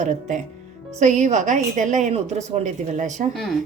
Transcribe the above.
ಬರುತ್ತೆ. ಸೊ ಇವಾಗ ಇದೆಲ್ಲ ಏನು ಉದುರಿಸ್ಕೊಂಡಿದ್ದೀವಲ್ಲ ಆಶಾ.